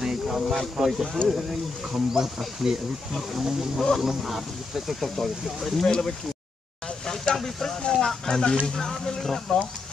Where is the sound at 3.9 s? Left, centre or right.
Centre.